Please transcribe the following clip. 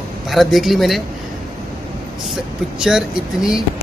भारत देख ली मैंने। पिक्चर इतनी।